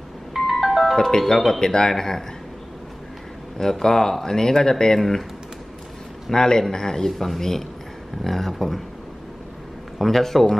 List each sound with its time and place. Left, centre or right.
0.4 s music: centre
0.9 s speech: centre
3.5 s speech: centre
6.3 s a man's voice: centre
9.9 s a man's voice: centre